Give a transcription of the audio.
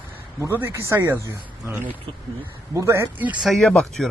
Burada da iki sayı yazıyor. Evet. Ama tutmuyor. Burada hep ilk sayıya bak diyor.